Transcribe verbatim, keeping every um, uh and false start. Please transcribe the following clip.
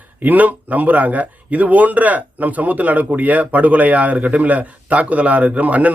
இன்னும் நம்புறாங்க. இது போன்ற நம் சமூகத்தில் நடக்கக்கூடிய படுகொலையாக இருக்கட்டும், இல்லை தாக்குதலாக இருக்கட்டும், அண்ணன்.